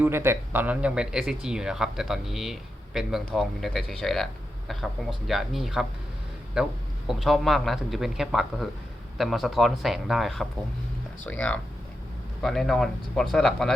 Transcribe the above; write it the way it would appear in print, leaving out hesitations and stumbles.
ยูไนเต็ดตอนนั้นยังเป็น SCG อยู่นะครับ แต่ตอนนี้เป็นเมืองทองยูไนเต็ดเฉยๆแล้วนะครับผมหมดสัญญานี่ครับ แล้วผมชอบมากนะ ถึงจะเป็นแค่ปักก็เถอะ แต่มันสะท้อนแสงได้ครับผม สวยงาม ก็แน่นอนสปอนเซอร์หลักตอนนั้น